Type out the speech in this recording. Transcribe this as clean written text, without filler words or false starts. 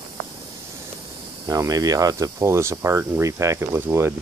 Now maybe I'll have to pull this apart and repack it with wood.